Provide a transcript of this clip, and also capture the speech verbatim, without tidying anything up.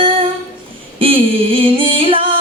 ഈ നീള.